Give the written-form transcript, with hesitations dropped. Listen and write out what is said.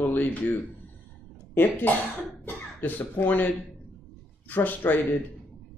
Will leave you empty, disappointed, frustrated,